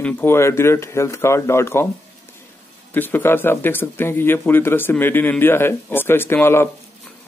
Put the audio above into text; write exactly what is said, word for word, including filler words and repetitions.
Info at the rate health card dot com. तो इस प्रकार से आप देख सकते हैं कि ये पूरी तरह से मेड इन इंडिया है। इसका इस्तेमाल आप।